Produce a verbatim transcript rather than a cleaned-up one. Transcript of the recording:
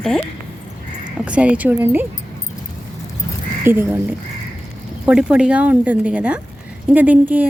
ఒకసారి చూడండి, ఇదిగోండి పొడి పొడిగా ఉంటుంది కదా. ఇంకా దీనికి.